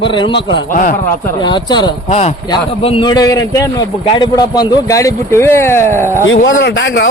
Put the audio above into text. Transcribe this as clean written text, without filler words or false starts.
ಬರ್ರಿ ಹೆಣ್ಮಕ್ಳ ಹಚ್ಚಾರ. ಯಾಕ ಬಂದ್ ನೋಡ್ಯಾರಂತೆ, ಗಾಡಿ ಬಿಡಪ್ಪ ಅಂದು ಗಾಡಿ ಬಿಟ್ಟಿವಿ. ಈಗ ಹೋದ್ರ ಡಾಕ್ಟ್ರ.